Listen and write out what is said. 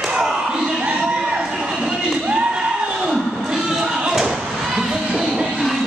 He's at the 3 seconds, ladies and gentlemen. Oh,